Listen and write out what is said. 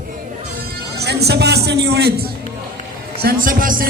Saint Sebastian unit, Saint Sebastian.